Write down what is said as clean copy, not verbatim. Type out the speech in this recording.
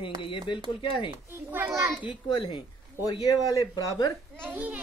ये बिल्कुल क्या है? इक्वल हैं। और ये वाले बराबर नहीं।